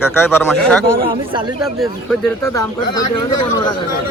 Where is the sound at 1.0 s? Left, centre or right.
Centre.